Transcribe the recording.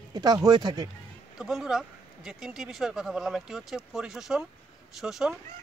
এটা হয়ে থাকে। তো বন্ধুরা, যে তিনটি বিষয়ের কথা বললাম, একটি হচ্ছে পরিশোষণ, শোষণ।